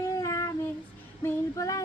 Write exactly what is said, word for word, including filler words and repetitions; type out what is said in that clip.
Elämes, meil pole.